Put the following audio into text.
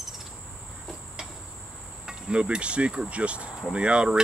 There's no big secret, just on the outer